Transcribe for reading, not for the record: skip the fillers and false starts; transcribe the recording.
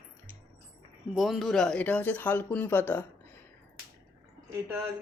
বন্ধুরা, এটা হচ্ছে থালকুনি পাতা। এটা।